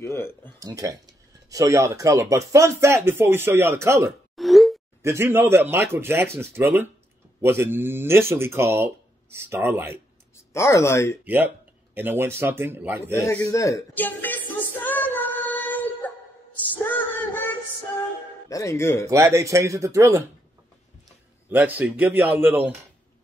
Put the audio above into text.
Good. Okay. Show y'all the color. But fun fact before we show y'all the color. Did you know that Michael Jackson's Thriller was initially called Starlight? Starlight? Yep. And it went something like this. What the heck is that? That ain't good. Glad they changed it to Thriller. Let's see. Give y'all a little.